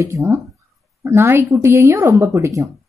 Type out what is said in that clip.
பிடிக்கும், நாய்க்குட்டியையும் ரொம்ப பிடிக்கும்.